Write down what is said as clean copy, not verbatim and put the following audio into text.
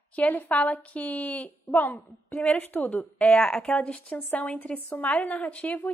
Que ele fala que, bom, primeiro de tudo, é aquela distinção entre sumário narrativo.